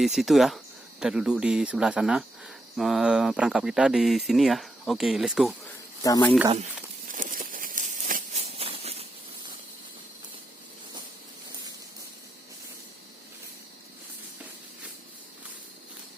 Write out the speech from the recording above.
Situ ya. Kita duduk di sebelah sana. Perangkap kita di sini ya. Oke, let's go. Kita mainkan.